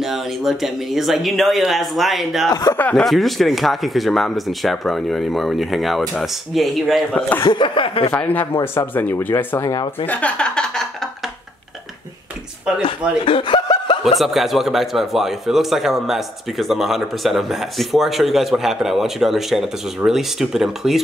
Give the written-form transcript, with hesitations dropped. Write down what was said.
No, and he looked at me and he was like, you know your ass lying, dog. Nick, you're just getting cocky because your mom doesn't chaperone you anymore when you hang out with us. Yeah, he right about that. If I didn't have more subs than you, would you guys still hang out with me? He's fucking funny. What's up, guys? Welcome back to my vlog. If it looks like I'm a mess, it's because I'm 100% a mess. Before I show you guys what happened, I want you to understand that this was really stupid, and please,